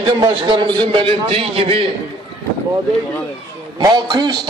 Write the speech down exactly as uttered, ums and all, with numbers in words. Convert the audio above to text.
Aydın Başkanımızın belirttiği gibi makul.